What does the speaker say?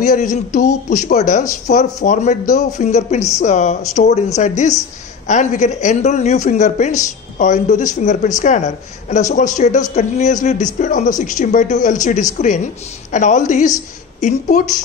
We are using two push buttons for format the fingerprints stored inside this, and we can enroll new fingerprints into this fingerprint scanner, and the so-called status continuously displayed on the 16:2 LCD screen, and all these inputs.